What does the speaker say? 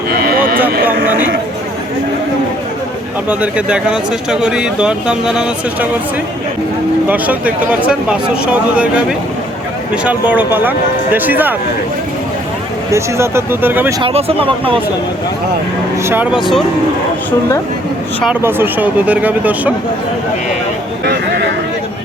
পর্যাপ্ত আমদানি। আপনাদেরকে দেখানোর চেষ্টা করি, দরদাম জানানোর চেষ্টা করছি। দর্শক দেখতে পাচ্ছেন বাছুর সহ দুধের গাভী, বিশাল বড় পালান, দেশি জাত, দেশি জাতের দুধের গাভী। 60 বছর না বকনা বছর? 60 বছর শুনলে 60 বছর সহ দুধের গাভী দর্শক।